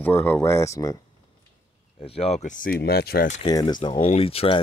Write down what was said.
Harassment. As y'all can see, my trash can is the only trash.